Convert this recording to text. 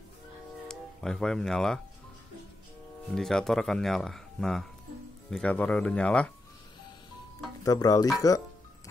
WiFi menyala, indikator akan nyala. Nah, indikatornya udah nyala, kita beralih ke